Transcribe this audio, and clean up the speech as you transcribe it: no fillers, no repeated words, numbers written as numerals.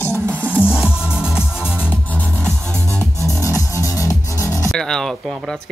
তো আমরা আজকে।